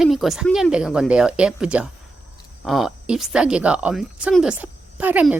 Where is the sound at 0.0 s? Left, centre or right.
Centre.